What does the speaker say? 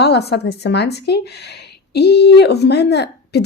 Сад Гетсиманський, і в мене під